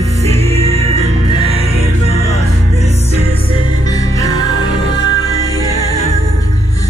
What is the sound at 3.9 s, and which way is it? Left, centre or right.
Music, centre.